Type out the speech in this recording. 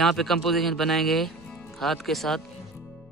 यहाँ पे कंपोजिशन बनाएंगे हाथ के साथ।